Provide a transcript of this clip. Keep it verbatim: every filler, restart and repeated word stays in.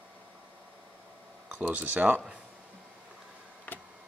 Close this out.